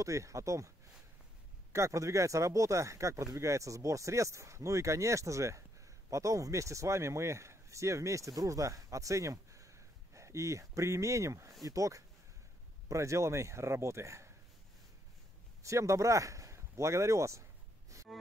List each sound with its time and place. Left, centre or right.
0.0 s speech: right
1.7 s speech: right
11.6 s speech: right
15.6 s speech: right
17.9 s snort: right